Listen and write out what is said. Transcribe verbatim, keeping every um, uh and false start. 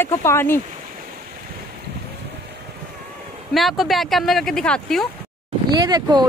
देखो पानी, मैं आपको बैक कैमरा करके दिखाती हूँ। ये देखो।